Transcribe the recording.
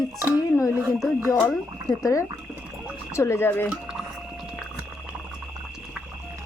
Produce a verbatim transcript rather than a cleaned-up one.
দিচ্ছি, নইলে কিন্তু জল ভেতরে চলে যাবে।